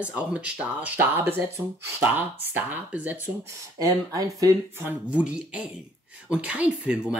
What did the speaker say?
Auch mit Starbesetzung, ein Film von Woody Allen. Und kein Film, wo man